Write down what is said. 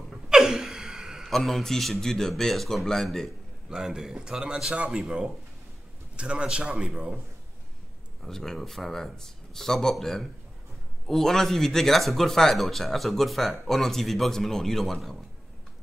Unknown T should do the Beta Squad blind date. Blind date. Tell the man shout me, bro. Tell the man shout me, bro. I just got hit with 5 hands. Sub up then. Oh, Unknown TV Digger, that's a good fight though, chat. That's a good fight. Unknown TV Bugsy Malone, you don't want that one.